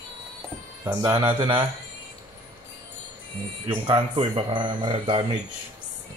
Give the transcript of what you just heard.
Tandaan natin ha. Yung kanto eh, baka ma-damage.